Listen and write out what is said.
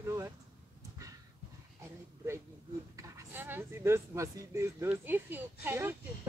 Know what? I like driving good cars. You see those Mercedes, those. If you can, if you